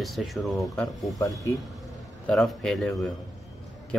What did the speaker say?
से शुरू होकर ऊपर की तरफ फैले हुए हों। के।